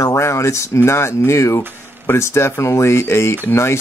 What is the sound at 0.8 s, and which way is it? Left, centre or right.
Speech, left.